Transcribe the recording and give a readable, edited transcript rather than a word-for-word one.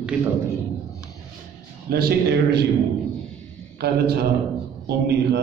قطط. لا شيء يعجب، قالتها أمي.